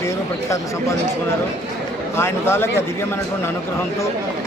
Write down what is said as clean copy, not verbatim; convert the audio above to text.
పేరు ప్రఖ్యాతులు సంపాదించుకున్నారు. ఆయన తాలూకా దివ్యమైనటువంటి అనుగ్రహంతో.